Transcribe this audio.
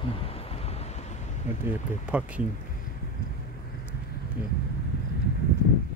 No tias pem parking.